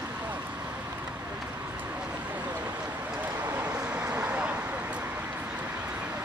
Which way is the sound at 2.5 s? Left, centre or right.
Right.